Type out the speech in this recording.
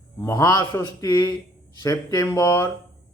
Mahashashthi September.